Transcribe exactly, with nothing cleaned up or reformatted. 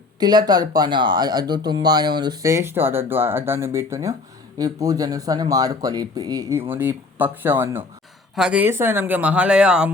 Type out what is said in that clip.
ತಿಲತರ್ಪಣ ಅದು ತುಂಬಾ ಒಂದು ಶ್ರೇಷ್ಠವಾದದ್ದು. ಅದನ್ನು ಬಿಟ್ಟು ನೀವು ಈ ಪೂಜೆಯನ್ನು ಸಹ ಮಾಡಿಕೊಳ್ಳಿ ಈ ಈ ಒಂದು ಈ ಪಕ್ಷವನ್ನು. ಹಾಗೆ ಈ ಸಲ ನಮಗೆ ಮಹಾಲಯ.